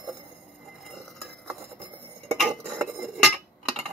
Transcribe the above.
(no speech)